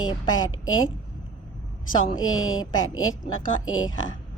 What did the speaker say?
8x 2a 8x แล้วก็ a ค่ะ